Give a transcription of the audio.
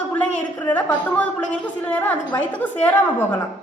பிள்ளைங்க இருக்கிற நேரம் 19 பிள்ளைங்களுக்கு சில நேரம் அதுக்கு வயிற்றுக்கும் சேராம போகலாம்.